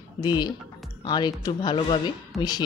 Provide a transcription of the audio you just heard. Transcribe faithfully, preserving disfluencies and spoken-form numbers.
দিয়ে আর একটু ভালোভাবে মিশিয়ে।